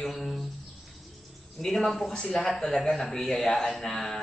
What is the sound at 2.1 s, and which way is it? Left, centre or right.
Speech, centre.